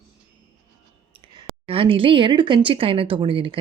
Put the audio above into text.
ನಾನಿಲ್ಲಿ 2 ಕಂಚಿಕಾಯಿನ ತೊಗೊಂಡಿದ್ದೀನಿ.